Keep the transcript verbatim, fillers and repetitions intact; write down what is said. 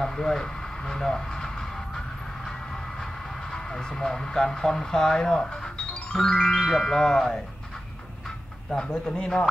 ตามด้วยนี่เนาะ ให้สมองมีการผ่อนคลายเนาะ ปึ้งเรียบร้อย ตามด้วยตัวนี้เนาะ.